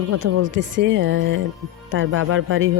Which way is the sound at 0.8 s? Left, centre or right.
Right.